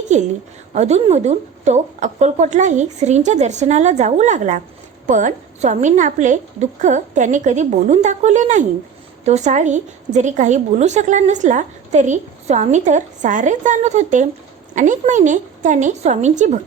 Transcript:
केली. अधूनमधून तो अक्कलकोटलाही श्रींच्या दर्शनाला जाऊ लागला. पण स्वामींना आपले दुःख त्याने कधी बोलून दाखवले नाही. तो साळी जरी काही बोलू शकला नसला तरी स्वामी तर सारेच जाणत होते. अनेक महिने त्याने स्वामींची भक्ती.